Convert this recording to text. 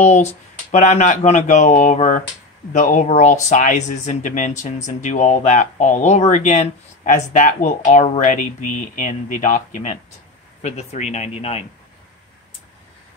Holes, but I'm not going to go over the overall sizes and dimensions and do all that all over again, as that will already be in the document for the $3.99.